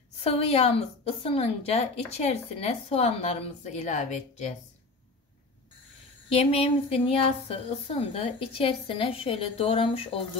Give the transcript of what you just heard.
Sıvı yağımız ısınınca içerisine soğanlarımızı ilave edeceğiz. Yemeğimizin yağısı ısındı. İçerisine şöyle doğramış olduğum